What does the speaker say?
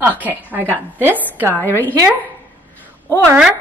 Okay, I got this guy right here, or